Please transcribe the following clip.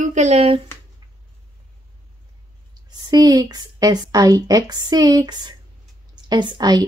Blue color. 6, SIX 6, SIX.